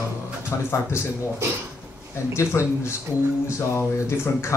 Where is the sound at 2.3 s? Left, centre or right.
Left.